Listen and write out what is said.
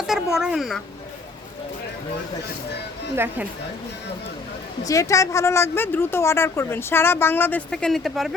বড় ওড়না দেখেন, যেটাই ভালো লাগবে দ্রুত অর্ডার করবেন, সারা বাংলাদেশ থেকে নিতে পারবেন।